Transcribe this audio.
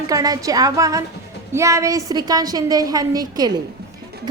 करण्याचे आवाहन यावेळी श्रीकांत शिंदे यांनी केले.